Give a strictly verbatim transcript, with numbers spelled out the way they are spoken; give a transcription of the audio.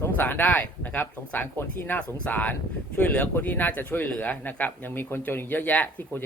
สงสารได้นะครับ สงสารคนที่น่าสงสาร ช่วยเหลือคนที่น่าจะช่วยเหลือนะครับ ยังมีคนจนอีกเยอะแยะที่ควรจะ